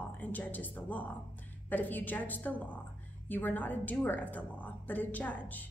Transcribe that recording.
And judges the law. But if you judge the law, you are not a doer of the law, but a judge.